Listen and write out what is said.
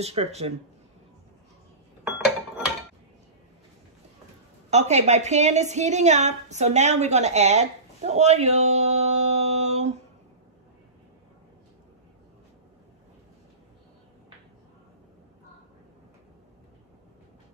Description. Okay, my pan is heating up. So now we're going to add the oil.